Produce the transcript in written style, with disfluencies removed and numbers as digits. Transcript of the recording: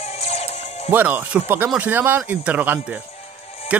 Bueno, sus Pokémon se llaman interrogantes.